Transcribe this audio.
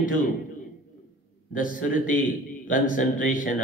Into the Surati concentration.